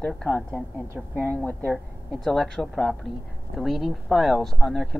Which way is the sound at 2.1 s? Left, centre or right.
Centre.